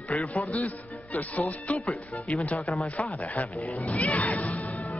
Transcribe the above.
Pay for this? They're so stupid. You've been talking to my father, haven't you? Yes!